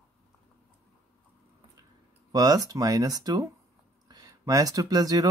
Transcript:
First minus 2, minus 2 plus 0.